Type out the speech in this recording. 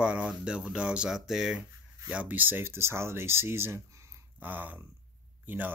All the Devil Dogs out there, y'all be safe this holiday season. You know,